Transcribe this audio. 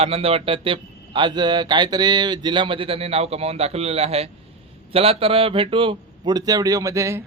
आनंद वाटतं. ते आज काहीतरी जिल्ह्यामध्ये त्यांनी नाव कमावून दाखवलेलं आहे. चला तर भेटू पुढच्या व्हिडिओमध्ये.